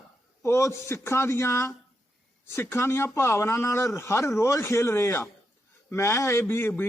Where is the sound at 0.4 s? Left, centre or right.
Left.